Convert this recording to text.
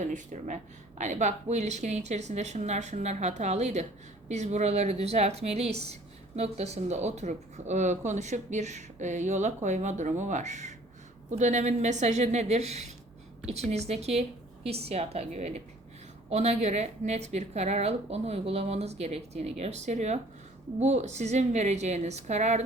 Dönüştürme. Hani bak, bu ilişkinin içerisinde şunlar şunlar hatalıydı. Biz buraları düzeltmeliyiz noktasında oturup konuşup bir yola koyma durumu var. Bu dönemin mesajı nedir? İçinizdeki hissiyata güvenip ona göre net bir karar alıp onu uygulamanız gerektiğini gösteriyor. Bu sizin vereceğiniz karar.